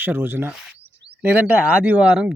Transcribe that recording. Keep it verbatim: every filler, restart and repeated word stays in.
రోజున లేదంటే ఆదివారం.